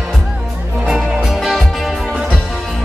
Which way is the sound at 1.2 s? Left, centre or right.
Centre.